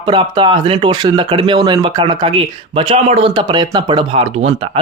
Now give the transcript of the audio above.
ಅಪ್ರಾಪ್ತ 18 ವರ್ಷದಿಂದ ಕಡಿಮೆಯವನು ಎನ್ನುವ ಕಾರಣಕ್ಕಾಗಿ ಬಚಾವ್ ಮಾಡುವಂತ ಪ್ರಯತ್ನ ಪಡಬಾರದು ಅಂತ.